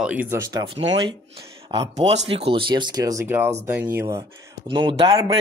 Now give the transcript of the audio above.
Из-за штрафной, а после Кулусевский разыграл с Данила. Но удар.